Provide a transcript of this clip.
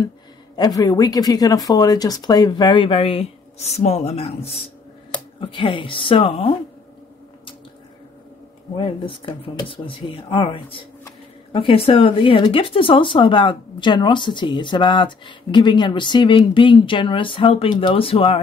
Every week if you can afford it, just play very, very small amounts. Okay, so where did this come from? This was here. All right. Okay, so yeah, the gift is also about generosity. It's about giving and receiving, being generous, helping those who are